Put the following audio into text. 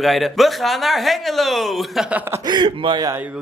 Rijden. We gaan naar Hengelo! Maar ja, je wil